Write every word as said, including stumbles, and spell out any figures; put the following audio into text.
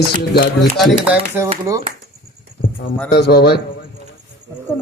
God bless you. స్థానిక దైవ సేవకులు మరిదాస్ బాబాయ్.